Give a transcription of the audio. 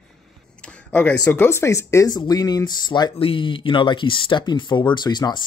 Okay, so Ghostface is leaning slightly, you know, like he's stepping forward, so he's not